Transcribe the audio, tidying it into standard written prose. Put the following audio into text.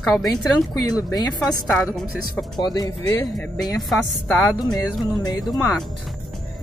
Local bem tranquilo, bem afastado, como vocês podem ver, é bem afastado mesmo no meio do mato.